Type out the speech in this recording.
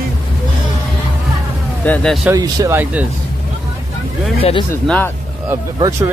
That show you shit like this. Said this is not a virtual.